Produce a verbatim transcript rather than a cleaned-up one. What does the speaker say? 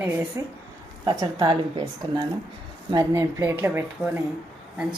వేసి పచ్చడి తాలింపు వేసుకున్నాను. మరి నేను ప్లేట్లో పెట్టుకొని మంచి.